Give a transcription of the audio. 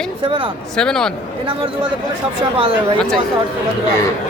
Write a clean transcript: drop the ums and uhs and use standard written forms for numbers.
71। 71। এই নাম্বার যোগাযোগ করলে সবসময় পাওয়া যাবে ভাই। আচ্ছা। হোয়াটসঅ্যাপ।